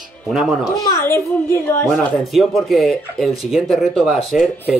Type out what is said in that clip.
Unámonos. Toma, le he fundido a Bueno, atención porque el siguiente reto va a ser